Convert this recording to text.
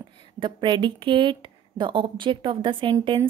The predicate, the object of the sentence.